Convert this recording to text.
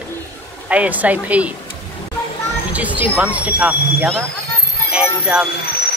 ASAP. You just do one step after the other, and